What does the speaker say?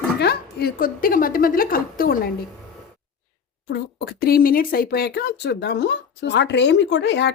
ఇంకా ఇది కొద్దిగా మధ్య మధ్యలో కలుపుతూ ఉండండి. ఇప్పుడు ఒక 3 మినిట్స్ అయిపోయాక చూద్దాము. వాటర్ ఏమి కూడా యాడ్.